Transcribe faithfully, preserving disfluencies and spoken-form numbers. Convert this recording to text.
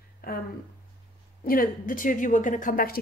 Um, you know, the two of you were gonna come back